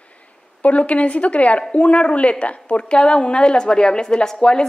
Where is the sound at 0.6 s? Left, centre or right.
Left.